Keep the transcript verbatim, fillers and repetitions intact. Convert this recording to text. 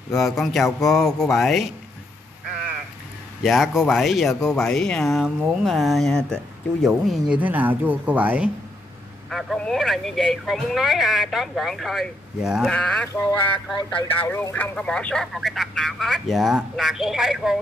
Rồi con chào cô, cô Bảy. À. Dạ cô Bảy, giờ cô Bảy à, muốn à, chú Vũ như, như thế nào chú cô Bảy? À, con muốn là như vậy, con muốn nói à, tóm gọn thôi. Dạ. Là cô à, cô từ đầu luôn không có bỏ sót một cái tập nào hết. Dạ. Là cô thấy cô.